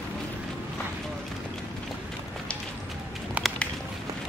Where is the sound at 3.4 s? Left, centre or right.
Centre.